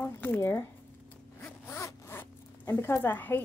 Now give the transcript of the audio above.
Here. And because I hate